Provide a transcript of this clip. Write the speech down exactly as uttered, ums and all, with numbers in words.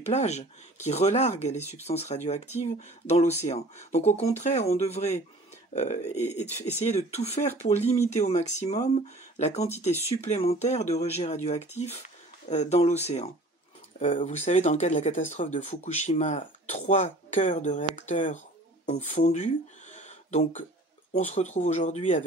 Plages qui relarguent les substances radioactives dans l'océan. Donc au contraire, on devrait euh, essayer de tout faire pour limiter au maximum la quantité supplémentaire de rejets radioactifs euh, dans l'océan. Euh, vous savez, dans le cas de la catastrophe de Fukushima, trois cœurs de réacteurs ont fondu. Donc on se retrouve aujourd'hui avec